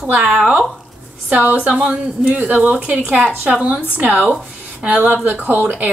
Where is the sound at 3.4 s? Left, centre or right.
Right.